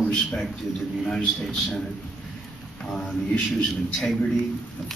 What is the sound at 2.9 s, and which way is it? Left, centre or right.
Speech, centre.